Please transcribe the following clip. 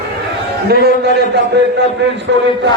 निघून जाण्याचा प्रयत्न प्रिन्स कोहलीचा.